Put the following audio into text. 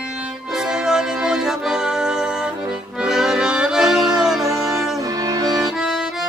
Sinônimo de amar. Na, na, na, na.